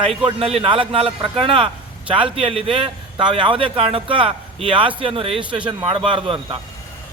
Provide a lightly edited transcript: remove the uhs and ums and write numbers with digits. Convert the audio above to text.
ಹೈಕೋರ್ಟ್ನಲ್ಲಿ ನಾಲ್ಕು ನಾಲ್ಕು ಪ್ರಕರಣ ಚಾಲ್ತಿಯಲ್ಲಿದೆ. ತಾವು ಯಾವುದೇ ಕಾರಣಕ್ಕೆ ಈ ಆಸ್ತಿಯನ್ನು ರಿಜಿಸ್ಟ್ರೇಷನ್ ಮಾಡಬಾರ್ದು ಅಂತ.